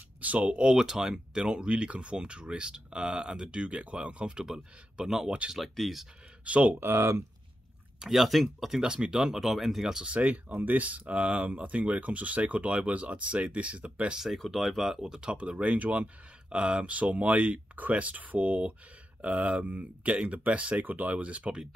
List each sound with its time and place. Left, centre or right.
0.2 s speech: right
4.5 s speech: centre
6.4 s speech: right
6.8 s speech: right
8.0 s speech: centre
8.8 s speech: centre
10.0 s speech: right
10.5 s speech: right
14.1 s speech: centre; by 16.1 s right
16.4 s speech: centre